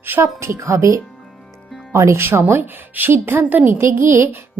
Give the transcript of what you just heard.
সব ঠিক হবে। অনেক সময় সিদ্ধান্ত নিতে গিয়ে।